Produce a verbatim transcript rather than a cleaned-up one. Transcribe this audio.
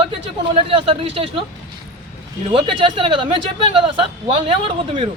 Okay చేయకుండా వాళ్ళు ఎట్లా చేస్తారు రిజిస్ట్రేషన్? వీళ్ళు ఓకే చేస్తేనే కదా. మేము చెప్పాం కదా సార్, వాళ్ళని ఏమడగొద్దు మీరు.